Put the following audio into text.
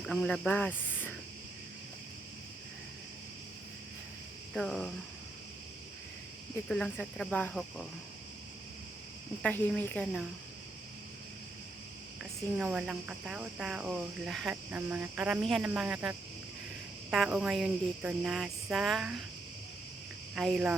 Ang labas. Ito. Dito lang sa trabaho ko. Ang tahimik ano. Kasi nga walang katao-tao. Lahat ng mga, karamihan ng mga tao ngayon dito nasa island.